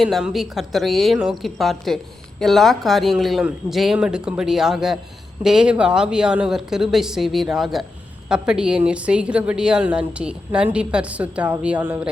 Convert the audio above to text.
நம்பி கர்த்தரையே நோக்கி பார்த்து எல்லா காரியங்களிலும் ஜெயம் எடுக்கும்படியாக தேவ ஆவியானவர் கிருபை செய்வீராக. அப்படியே நீர் செய்கிறபடியால் நன்றி, நன்றி பரிசுத்த ஆவியானவரே.